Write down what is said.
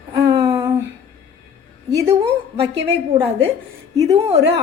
இதுவும் வைக்கவே கூடாது. இதுவும் ஒரு